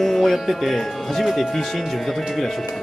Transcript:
をやってて初めて PC エンジンを見た時ぐらいショック。